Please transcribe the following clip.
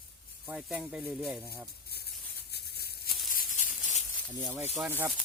ค่อยแต่งไปเรื่อยๆนะครับ อันนี้เอาไว้ก่อนครับ